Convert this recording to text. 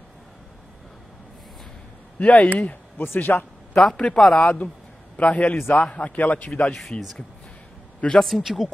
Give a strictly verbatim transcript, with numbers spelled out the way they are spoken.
E aí você já está preparado para realizar aquela atividade física. Eu já senti que o